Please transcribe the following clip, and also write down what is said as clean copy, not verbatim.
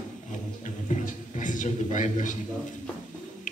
Whatever passage of the Bible that she got.